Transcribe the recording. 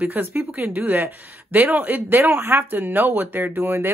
Because people can do that. They don't have to know what they're doing. They